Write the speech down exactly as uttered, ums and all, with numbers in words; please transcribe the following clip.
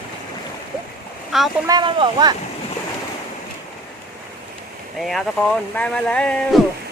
เอาคุณแม่มันบอกว่า นี่ครับทุกคนได้มาแล้ว